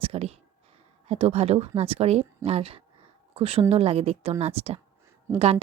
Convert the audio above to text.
করে, এত ভালো নাচ করে আর খুব সুন্দর লাগে দেখতে ওর নাচটা। গানটা।